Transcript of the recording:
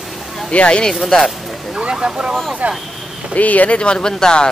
Iya, ini sebentar. Ini campur apa pisah? Iya, ini cuma sebentar.